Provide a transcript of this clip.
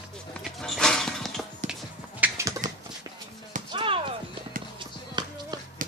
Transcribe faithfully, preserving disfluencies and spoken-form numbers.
Ah!